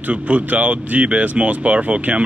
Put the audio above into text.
To put out the best, most powerful camera.